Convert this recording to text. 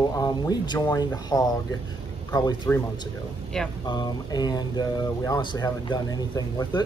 We joined HAWG probably 3 months ago. Yeah. And we honestly haven't done anything with it.